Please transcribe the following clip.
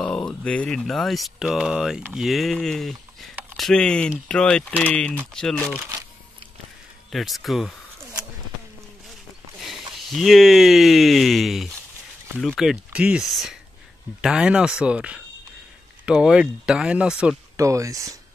Very nice toy. Yeah, train, toy train. Chalo, let's go. Yeah, look at this dinosaur toy, dinosaur toys.